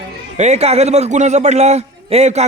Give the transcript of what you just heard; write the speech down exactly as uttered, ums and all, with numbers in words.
ए, कागद बघ कुणाचा पडला. ए का.